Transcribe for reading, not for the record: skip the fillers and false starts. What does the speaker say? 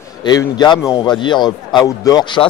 Et une gamme, on va dire, outdoor chasse.